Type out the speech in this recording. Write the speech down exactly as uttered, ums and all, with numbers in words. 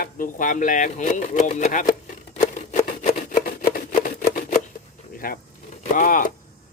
ดูความแรงของลมนะครับ นี่ครับ ก็